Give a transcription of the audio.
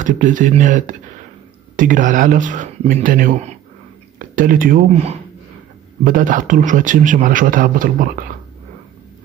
تبتدي إنها تجري على العلف من تاني يوم. تالت يوم بدأت أحط لهم شوية سمسم على شوية حبة البركة.